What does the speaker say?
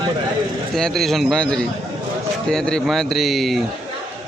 3335, 3335.